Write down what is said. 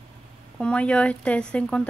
Cómo ellos se encontraron.